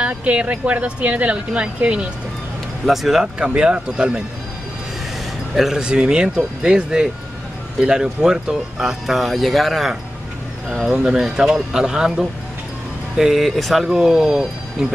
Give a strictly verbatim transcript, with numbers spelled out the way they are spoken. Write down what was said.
¿Qué recuerdos tienes de la última vez que viniste? La ciudad cambiada totalmente. El recibimiento desde el aeropuerto hasta llegar a, a donde me estaba alojando eh, es algo impresionante.